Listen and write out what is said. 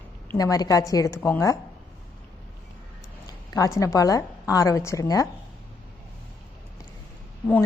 இந்த மாதிரி காய்ச்சி எடுத்துக்கோங்க. காய்ச்சின பாலை ஆற வச்சுருங்க. 3